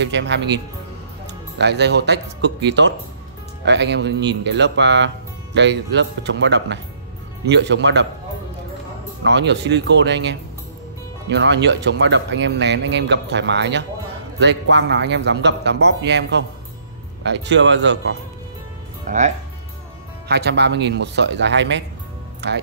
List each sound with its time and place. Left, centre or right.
0.0 s speech: right
9.2 s speech: right
19.0 s speech: right
20.2 s speech: right